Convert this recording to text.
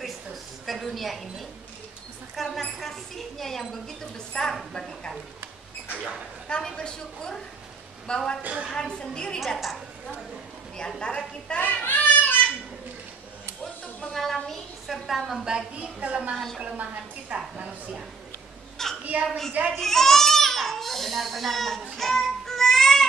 Kristus ke dunia ini karena kasih-Nya yang begitu besar bagi kami. Kami bersyukur bahwa Tuhan sendiri datang di antara kita untuk mengalami serta membagi kelemahan-kelemahan kita manusia. Ia menjadi seperti kita, benar-benar manusia.